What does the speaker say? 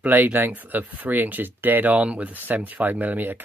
Blade length of 3 inches dead on with a 75mm